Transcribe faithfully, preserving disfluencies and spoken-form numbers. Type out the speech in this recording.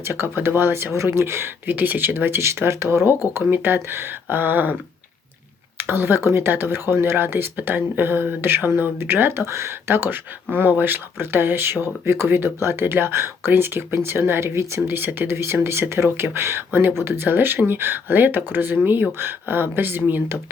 Яка подавалася в грудні дві тисячі двадцять четвертого року, комітет, голови Комітету Верховної Ради із питань державного бюджету. Також мова йшла про те, що вікові доплати для українських пенсіонерів від сімдесяти до вісімдесяти років вони будуть залишені, але, я так розумію, без змін. Тобто